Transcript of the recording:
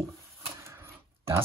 Das